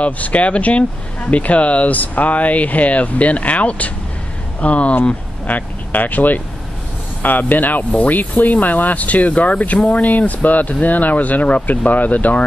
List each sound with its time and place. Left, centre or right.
0.0 s speech: left